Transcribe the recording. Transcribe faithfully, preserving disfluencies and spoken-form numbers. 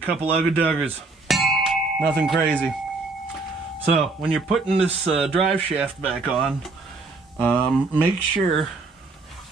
Couple ugga duggers. Nothing crazy. So when you're putting this uh, drive shaft back on, um, make sure